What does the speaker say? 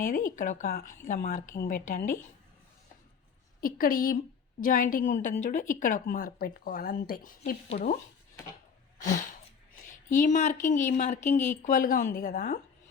అనేది ఇక్కడ ఒక ఇలా మార్కింగ్ పెట్టండి. ఇక్కడ ఈ జాయింటింగ్ ఉంటుంది చూడు, ఇక్కడ ఒక మార్క్ పెట్టుకోవాలి అంతే. ఇప్పుడు ఈ మార్కింగ్ ఈ మార్కింగ్ ఈక్వల్గా ఉంది కదా.